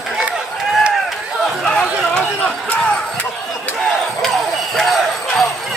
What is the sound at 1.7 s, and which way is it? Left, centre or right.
Chatter, centre.